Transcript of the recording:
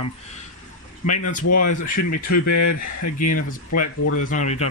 Maintenance wise, it shouldn't be too bad. Again, if it's black water, there's not going to be no